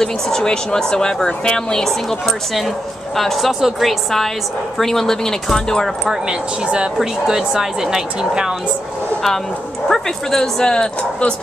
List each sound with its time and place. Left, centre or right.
0.0 s a woman's voice: centre
6.0 s speech: centre
9.8 s speech: centre